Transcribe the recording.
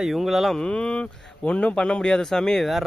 இவங்களெல்லாம் ஒன்றும் பண்ண முடியாது சாமி. வேற.